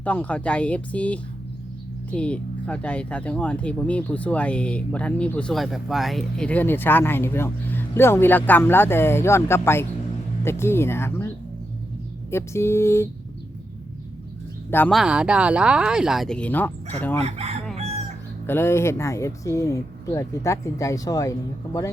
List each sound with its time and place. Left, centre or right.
0.0 s speech: centre
12.3 s speech: centre
14.7 s speech: centre
17.2 s chicken: right
18.4 s speech: centre